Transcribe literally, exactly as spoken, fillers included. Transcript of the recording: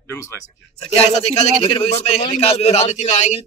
बेगूसराय से किया। सर, क्या ऐसा देखा जाए कि निकट भविष्य में विकास विभाग राजनीति में आएंगे?